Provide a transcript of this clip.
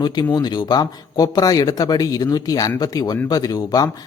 93 രൂപ, കൊപ്ര എടുത്തപടി 259 രൂപ.